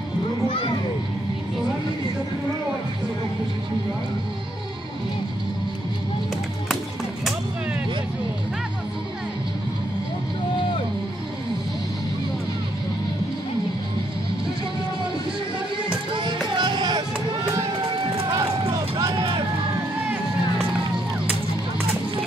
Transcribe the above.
Próbuje co najmniej zdecydować tego przeciwnika.